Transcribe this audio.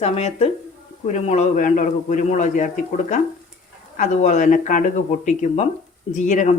സമയത്ത് കുരുമുളക് വേണ്ടവർക്ക് കുരുമുളക് ചേർത്തി കൊടുക്കാം. അതുപോലെ തന്നെ കടുക് പൊട്ടിക്കുമ്പം ജീരകം.